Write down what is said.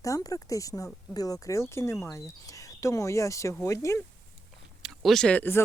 Там практично білокрилки немає. Тому я сьогодні уже.